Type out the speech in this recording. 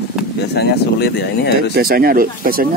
Biasanya sulit ya, ini harus biasanya.